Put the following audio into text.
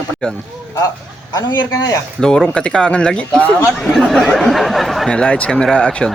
Anong year ka na ya? Lurong katikangan lagi. Kangan. Yan, lights, camera, action.